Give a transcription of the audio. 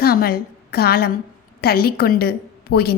காலம் தள்ளிக்கொண்டு போகின்றது.